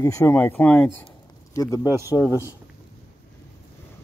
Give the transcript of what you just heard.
Making sure my clients get the best service.